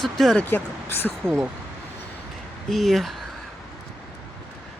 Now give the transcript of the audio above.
Езотерик, як психолог. І